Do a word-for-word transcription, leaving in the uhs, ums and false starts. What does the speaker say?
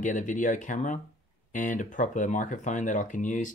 Get a video camera and a proper microphone that I can use.